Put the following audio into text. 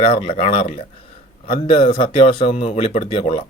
വരാറില്ല, കാണാറില്ല. അതിന്റെ സത്യാവസ്ഥ ഒന്ന് വെളിപ്പെടുത്തിയാൽ കൊള്ളാം.